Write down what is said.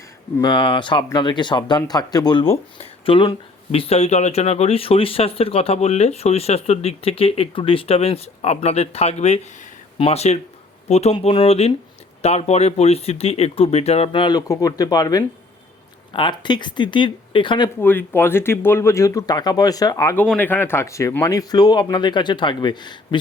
আপনাদেরকে সাবধান থাকতে বলবো। চলুন বিস্তারিত আলোচনা করি। শরীর স্বাস্থ্যের কথা বললে শরীর স্বাস্থ্যের দিক থেকে একটু ডিস্টারবেন্স আপনাদের থাকবে মাসের প্রথম 15 দিন, তারপরে পরিস্থিতি একটু বেটার আপনারা লক্ষ্য করতে পারবেন। আর্থিক স্থিতির এখানে পজিটিভ বলবো, যেহেতু টাকা পয়সার আগমন এখানে থাকছে, মানি ফ্লো আপনাদের কাছে থাকবে।